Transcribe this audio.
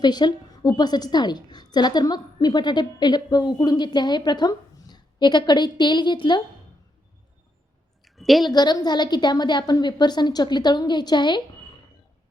Special उपवासाची थाळी. चला तर मग मी बटाटे पहिले उकडून घेतले आहे. प्रथम एका कढईत तेल घेतलं. तेल गरम झालं की त्यामध्ये आपण वेपर्स आणि चकली तळून घ्यायची आहे.